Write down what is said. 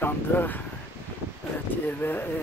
Evet ve.